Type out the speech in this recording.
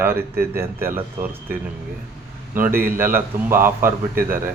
ಯಾವ ರೀತಿ ಇದೆ ಅಂತ ಎಲ್ಲ ತೋರಿಸ್ತೀವಿ ನಿಮಗೆ. ನೋಡಿ, ಇಲ್ಲೆಲ್ಲ ತುಂಬ ಆಫರ್ ಬಿಟ್ಟಿದ್ದಾರೆ.